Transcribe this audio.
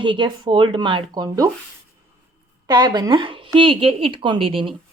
ಹೀಗೆ ಫೋಲ್ಡ್ ಮಾಡಿಕೊಂಡು ಟ್ಯಾಬನ್ನು ಹೀಗೆ ಇಟ್ಕೊಂಡಿದ್ದೀನಿ.